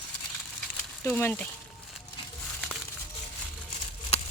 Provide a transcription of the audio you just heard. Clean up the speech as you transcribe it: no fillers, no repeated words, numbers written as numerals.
Tuman te.